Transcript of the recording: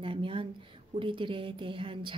만나면 우리들에 대한.